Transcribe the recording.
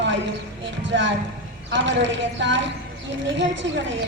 என்றார். அவருடைய தாய் இந்நிகழ்ச்சிகளை.